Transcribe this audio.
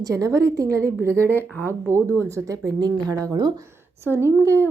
ಜನವರಿ ತಿಂಗಳಲ್ಲಿ ಬಿಡುಗಡೆ ಆಗ್ಬೋದು ಅನಿಸುತ್ತೆ ಪೆಂಡಿಂಗ್ ಹಣಗಳು. ಸೊ ನಿಮಗೆ.